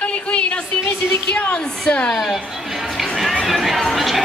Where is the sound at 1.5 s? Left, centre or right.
Left.